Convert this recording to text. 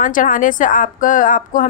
चढ़ाने से आपको।